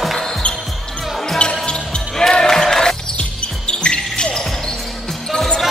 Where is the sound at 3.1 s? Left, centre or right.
Left.